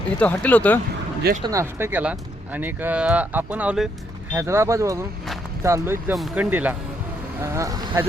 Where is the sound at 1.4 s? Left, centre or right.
Centre.